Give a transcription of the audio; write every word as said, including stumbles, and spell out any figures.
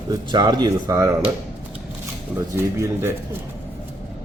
ഇത് ചാർജ് ചെയ്യുന്ന സാധനമാണ്. ജെ ബി എല്ലിന്റെ.